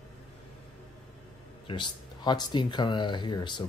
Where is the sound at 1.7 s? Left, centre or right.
Centre.